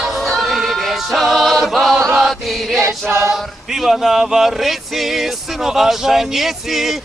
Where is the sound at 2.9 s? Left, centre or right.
Right.